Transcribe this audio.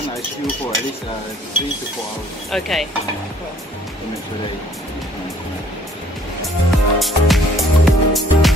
I stew for at least 3 to 4 hours. Okay. To make sure that it's nice.